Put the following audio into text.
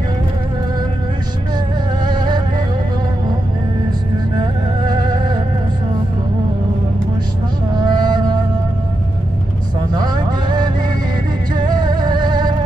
Görmüşler yolun üstüne pusu kurmuşlar. Sana gelirken.